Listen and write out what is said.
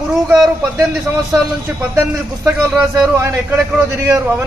గురువు గారు 18 సంవత్సరాల నుంచి 18 పుస్తకాలు రాశారు. ఆయన ఎక్కడెక్కడో తిరిగారు. అవన్నీ.